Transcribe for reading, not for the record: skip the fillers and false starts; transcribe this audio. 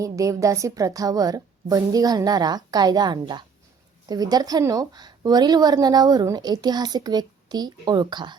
देवदासी प्रथावर बंदी घालणारा कायदा आणला. तर विद्यार्थ्यांनो, वरील वर्णनावरून ऐतिहासिक व्यक्ती ओळखा.